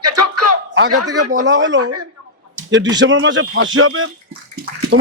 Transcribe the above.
আগে থেকে বলা হলো যে ডিসেম্বর মাসে ফাঁসি হবে।